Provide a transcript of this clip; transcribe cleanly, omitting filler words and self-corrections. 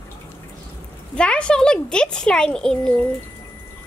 Waar zal ik dit slijm in doen?